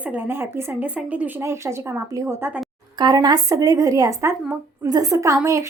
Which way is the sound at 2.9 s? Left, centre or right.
Right.